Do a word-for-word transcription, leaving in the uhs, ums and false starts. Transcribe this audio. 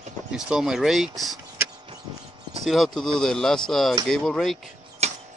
Install my rakes. Still have to do the last uh, gable rake.